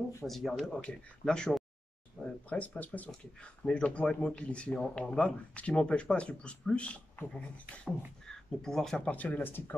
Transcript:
Vas-y, garde. Ok. Là, je suis en presse, presse, presse, ok. Mais je dois pouvoir être mobile ici en bas, ce qui ne m'empêche pas, si je pousse plus, de pouvoir faire partir l'élastique quand